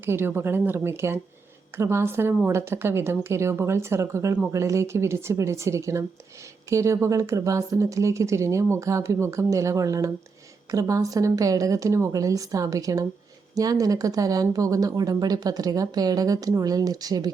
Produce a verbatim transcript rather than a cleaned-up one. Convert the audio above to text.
കെരൂബുകളെ നിർമ്മിക്കാൻ. കൃപാസനം മൂടത്തക്ക വിധം കെരൂബുകൾ ചിറകുകൾ മുകളിലേക്ക് വിരിച്ചു പിടിച്ചിരിക്കണം. കെരൂബുകൾ കൃപാസനത്തിലേക്ക് തിരിഞ്ഞ് മുഖാഭിമുഖം നിലകൊള്ളണം. കൃപാസനം പേടകത്തിനു മുകളിൽ സ്ഥാപിക്കണം. ഞാൻ നിനക്ക് തരാൻ പോകുന്ന ഉടമ്പടി പത്രിക പേടകത്തിനുള്ളിൽ നിക്ഷേപിക്കണം.